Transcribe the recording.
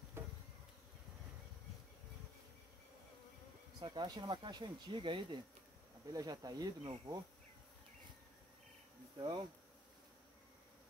Essa caixa era uma caixa antiga aí de abelha jataí do meu avô. Então,